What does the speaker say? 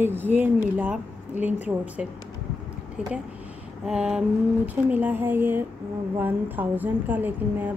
ये मिला link road से, ठीक है। मुझे मिला है ये 1000 का, लेकिन मैं।